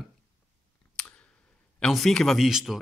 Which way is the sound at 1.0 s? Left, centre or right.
Centre.